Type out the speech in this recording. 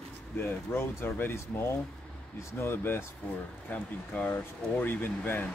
The roads are very small. It's not the best for camping cars or even vans.